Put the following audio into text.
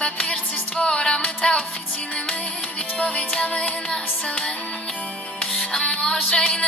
Папірці з творами та офіційними відповідями населенню. А може, й не.